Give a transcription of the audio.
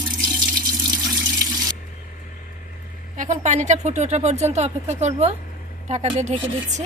এখন পানিটা ফুটে ওঠা পর্যন্ত অপেক্ষা করব। ঢাকা দিয়ে ঢেকে দিচ্ছি।